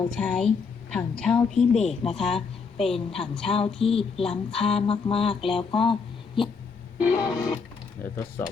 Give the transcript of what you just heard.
ใช้ถั่งเช่าที่เบรกนะคะ เป็นถั่งเช่าที่ล้ำค่ามากๆ แล้วก็ เดี๋ยวทดสอบ